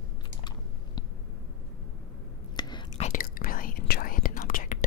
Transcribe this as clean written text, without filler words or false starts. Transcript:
I do really enjoy hidden object.